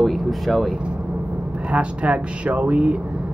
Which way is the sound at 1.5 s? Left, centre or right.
Right.